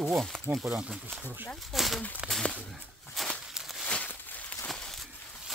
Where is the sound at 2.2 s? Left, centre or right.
Centre.